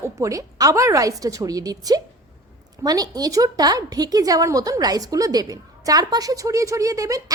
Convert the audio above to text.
উপরে আবার রাইসটা ছড়িয়ে দিচ্ছি, মানে এঁচোড়টা ঢেকে যাওয়ার মতন রাইসগুলো দেবেন, চারপাশে ছড়িয়ে ছড়িয়ে দেবেন।